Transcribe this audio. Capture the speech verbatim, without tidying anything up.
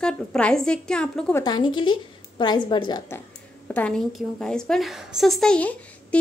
Price देखती हूँ आप लोग को बताने के लिए, प्राइस बढ़ जाता है, पता नहीं क्यों गाइस, पर सस्ता ही है।